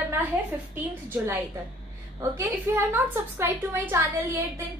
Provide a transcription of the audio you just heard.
करना है 15 जुलाई तक। Okay, if you have not subscribed to my channel yet, then